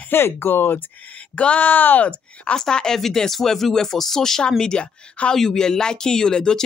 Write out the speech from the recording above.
Hey God, God, after evidence full everywhere for social media, how you were liking Yul Edochie.